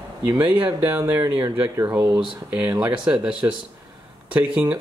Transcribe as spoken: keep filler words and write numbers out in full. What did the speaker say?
You may have down there in your injector holes, and like I said, that's just taking